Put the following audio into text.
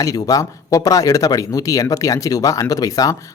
രൂപ. കൊപ്ര എടുത്തപടി 185 രൂപ 50 പൈസ.